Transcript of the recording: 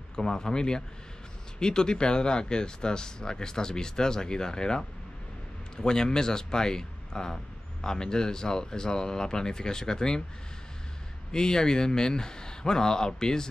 Com a família. I tot i perdre aquestes vistes aquí darrere, guanyem més espai, almenys és la planificació que tenim. I evidentment, bueno, el pis.